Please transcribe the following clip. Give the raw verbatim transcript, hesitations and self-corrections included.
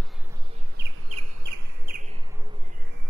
(no speech)